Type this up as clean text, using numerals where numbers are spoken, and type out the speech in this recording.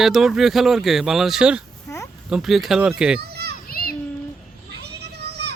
তোমার প্রিয় খেলোয়াড় কে বাংলাদেশের? হ্যাঁ। তোমার প্রিয় খেলোয়াড় কে?